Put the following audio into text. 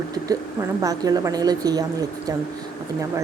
കൊടുത്തിട്ട് വേണം ബാക്കിയുള്ള പണികൾ ചെയ്യാമെന്ന് വെച്ചിട്ടാണ്. അപ്പം ഞാൻ.